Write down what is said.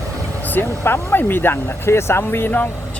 เสียงปั๊มไม่มีดังนะ K3V น้อง